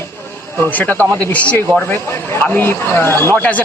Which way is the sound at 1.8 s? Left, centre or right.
Left.